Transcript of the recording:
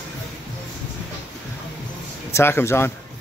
The Takom's on.